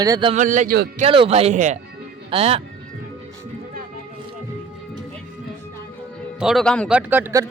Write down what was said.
મને તો મને લાગ્યું કેળું ભાઈ હે. હે, થોડુંક આમ cut cut cut.